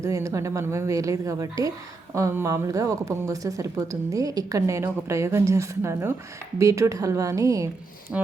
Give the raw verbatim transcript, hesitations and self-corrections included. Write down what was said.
ఎందుకంటే మనమేం వేయలేదు కాబట్టి మామూలుగా ఒక పొంగు వస్తే సరిపోతుంది. ఇక్కడ నేను ఒక ప్రయోగం చేస్తున్నాను. బీట్రూట్ హల్వాని.